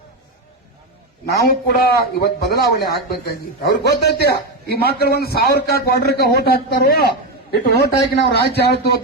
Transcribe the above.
ನಾವು ಕೂಡ ಇವತ್ತು ಬದಲಾವಣೆ ಆಗ್ಬೇಕಾಗಿತ್ತು. ಅವ್ರಿಗೆ ಗೊತ್ತೈತೆ, ಈ ಮಕ್ಕಳು 1,000ಕ್ಕ ಕ್ವಾರ್ಟರ್ಕ ಓಟ್ ಹಾಕ್ತಾರೋ, ಇಟ್ಟು ಓಟ್ ಹಾಕಿ ನಾವು ರಾಜ್ಯ ಆಳ್ತು.